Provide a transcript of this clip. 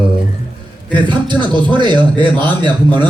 그래 3,000원 더 손해요. 내 마음이 아프면은.